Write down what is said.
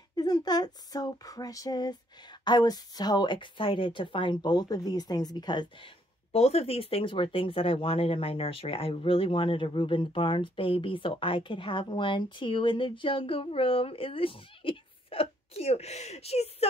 Isn't that so precious? I was so excited to find both of these things because both of these things were things that I wanted in my nursery. I really wanted a Reuben Barnes baby so I could have one too in the jungle room. Isn't she so cute? She's so